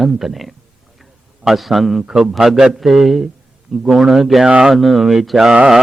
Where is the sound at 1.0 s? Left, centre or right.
Centre.